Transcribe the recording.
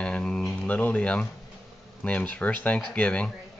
And little Liam, Liam's first Thanksgiving.